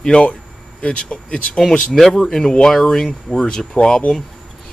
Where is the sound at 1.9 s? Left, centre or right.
Centre.